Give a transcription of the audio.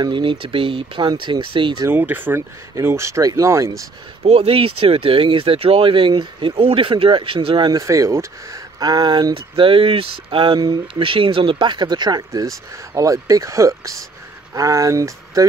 And you need to be planting seeds in all straight lines. But what these two are doing is they're driving in all different directions around the field, and those machines on the back of the tractors are like big hooks, and